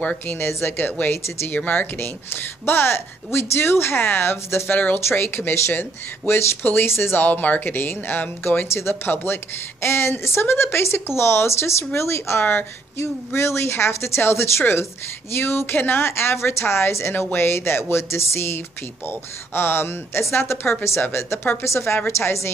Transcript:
Networking is a good way to do your marketing. But we do have the Federal Trade Commission, which polices all marketing, going to the public. And some of the basic laws just really are, you really have to tell the truth. You cannot advertise in a way that would deceive people. That's not the purpose of it. The purpose of advertising